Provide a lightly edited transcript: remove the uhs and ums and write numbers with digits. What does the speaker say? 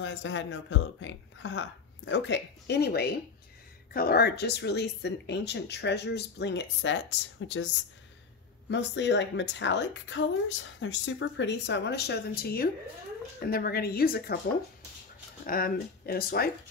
Realized I had no pillow paint. Haha. Okay, anyway, ColourArte just released an Ancient Treasures Bling It set, which is mostly like metallic colors. They're super pretty, so I want to show them to you. And then we're going to use a couple in a swipe.